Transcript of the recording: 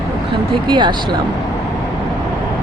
ওখান থেকেই আসলাম।